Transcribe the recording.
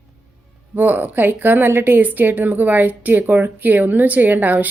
അപ്പോൾ കഴിക്കാൻ നല്ല ടേസ്റ്റി ആയിട്ട് നമുക്ക് വഴറ്റിയോ കുഴക്കുകയോ ഒന്നും ചെയ്യേണ്ട.